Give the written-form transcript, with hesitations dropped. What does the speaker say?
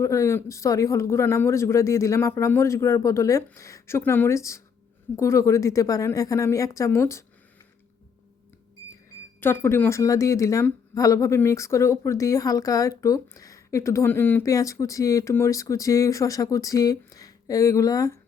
Sorry হলুদ গুঁড়া না, মরিচ গুঁড়া দিয়ে দিলাম। আপনারা মরিচ গুঁড়ার বদলে শুকনা মরিচ গুঁড়ো করে দিতে পারেন। এখানে আমি 1 চামচ চটপটি মশলা দিয়ে দিলাম। ভালোভাবে মিক্স করে উপর দিয়ে হালকা একটু একটু পেঁয়াজ কুচি, একটু মরিচ কুচি, শসা কুচি এগুলা।